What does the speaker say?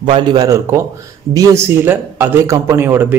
Value வேறு இருக்கும். பிஎஸ்சியில் அதே கம்பெனியோட.